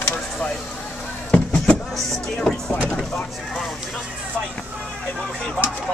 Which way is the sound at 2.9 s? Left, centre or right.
Centre.